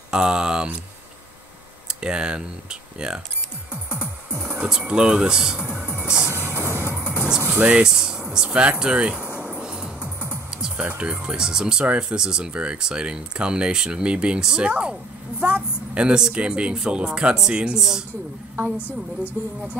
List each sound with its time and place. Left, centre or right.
0.1 s speech: centre
1.9 s speech: centre
3.7 s music: centre
4.5 s speech: centre
6.3 s music: right
7.0 s music: centre
7.5 s speech: centre
9.2 s music: centre
11.0 s speech: centre
18.8 s a woman's voice: left